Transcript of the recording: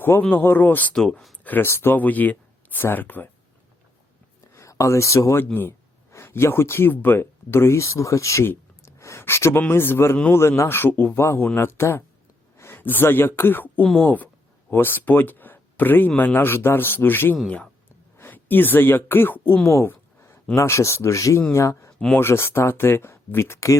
Духовного росту Христової Церкви. Але сьогодні я хотів би, дорогі слухачі, щоб ми звернули нашу увагу на те, за яких умов Господь прийме наш дар служіння і за яких умов наше служіння може стати відкинутим.